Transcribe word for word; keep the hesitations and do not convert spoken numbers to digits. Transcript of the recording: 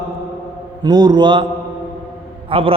நூறுரூவா, அப்புறம்.